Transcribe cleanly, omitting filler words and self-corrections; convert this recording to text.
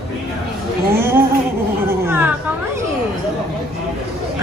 Ah, calma aí.